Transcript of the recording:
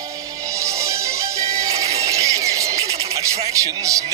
Attractions.